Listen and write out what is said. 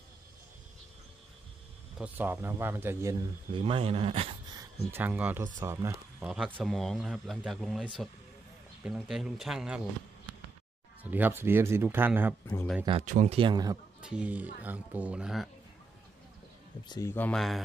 ทดสอบนะว่ามันจะเย็นหรือไม่นะฮะ ลุงช่างก็ทดสอบนะขอพักสมองนะครับ หลังจากลงไลฟ์สด เป็นกำลังใจให้ลุงช่างนะครับผม สวัสดีครับสวัสดี FC ทุกท่านนะครับนี่บรรยากาศช่วงเที่ยงนะครับ ที่อ่างปูนะฮะ FC ก็มา